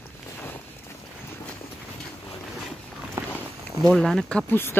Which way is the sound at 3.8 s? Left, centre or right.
Centre.